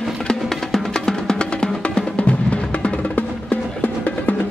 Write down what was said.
(no speech)